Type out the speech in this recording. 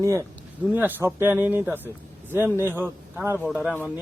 নিয়ে দুনিয়ার সব টাকা নিয়ে নিতেছে, যেমনি হোক কানার বর্ডারে আমার।